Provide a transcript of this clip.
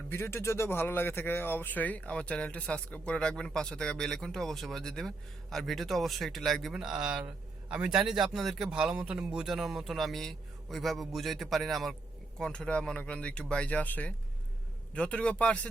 ভিডিওটি যদি ভালো লাগে থাকে অবশ্যই আমার চ্যানেলটি সাবস্ক্রাইব করে রাখবেন, পাশে থাকা বেল আইকনটা অবশ্যই বাজিয়ে দেবেন, আর ভিডিওতে অবশ্যই একটি লাইক দিবেন। আর আমি জানি যে আপনাদেরকে ভালো মতন বোঝানোর মতন আমি ওইভাবে বুঝাইতে পারি না, আমার কণ্ঠটা মনে করেন যে একটু বাইজে আসে, যতটুকু পারছি।